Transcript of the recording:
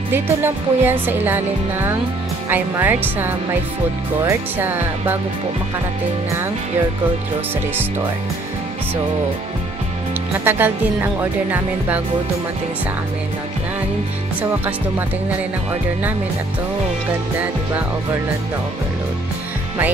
Dito lang po yan sa ilalim ng iMart sa may food court sa bago po makarating ng Puregold Grocery Store. So, matagal din ang order namin bago dumating sa amin. At sa wakas dumating na rin ang order namin at oh, ganda, di ba? Overload na overload.